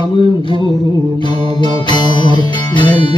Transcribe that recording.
Canım kuruma bakar.